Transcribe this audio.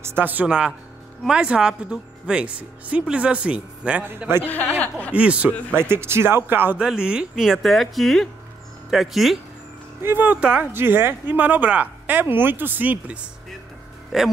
Estacionar mais rápido, vence. Simples assim, né? Vai ter que tirar o carro dali, vir até aqui e voltar de ré e manobrar. É muito simples. É.